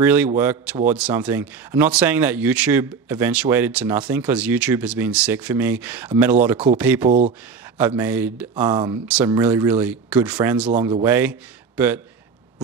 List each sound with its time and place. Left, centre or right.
0.0 s speech: centre
7.1 s speech: right
7.7 s speech: centre